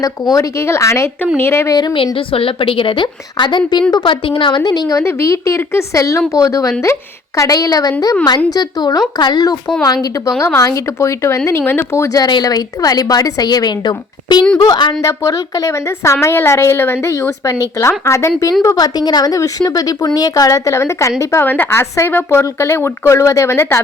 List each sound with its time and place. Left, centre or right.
0.0 s a woman's voice: left
1.7 s a woman's voice: left
2.1 s a woman's voice: left
3.9 s a woman's voice: left
4.9 s a woman's voice: left
10.4 s a woman's voice: left
11.9 s a woman's voice: left
12.3 s a woman's voice: left
15.0 s a woman's voice: left
16.2 s a woman's voice: left
18.9 s a woman's voice: left
21.4 s a woman's voice: left